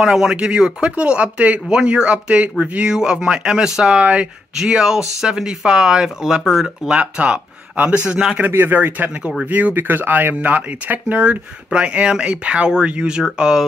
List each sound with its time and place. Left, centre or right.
0.0 s speech: centre
4.0 s speech: right
4.6 s speech: centre
8.5 s speech: right; by 13.7 s centre